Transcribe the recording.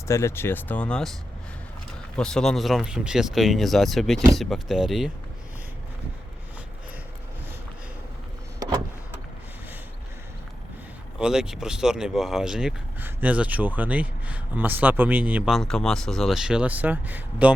Стеля чиста у нас. По салону зроблена хімчистка і іонізація, вбиті всі бактерії. Великий просторний багажник, не зачуханий. Масла поміняні, банка масла залишилася.